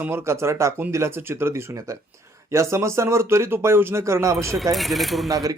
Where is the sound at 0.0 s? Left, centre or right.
Right.